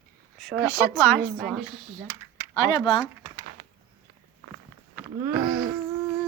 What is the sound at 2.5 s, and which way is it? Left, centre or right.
Speech, centre.